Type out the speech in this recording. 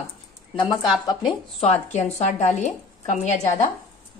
नमक आप अपने स्वाद के अनुसार डालिए, कम या ज्यादा।